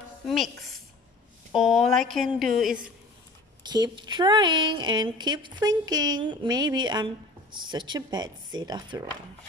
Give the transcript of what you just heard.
Mix. All I can do is keep trying and keep thinking. Maybe I'm such a bad seed after all.